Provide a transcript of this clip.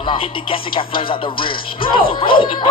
Hit the gas, it got flames out the rear. So rush to the